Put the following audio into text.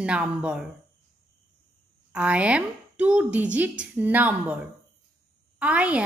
Number. I am two digit number. I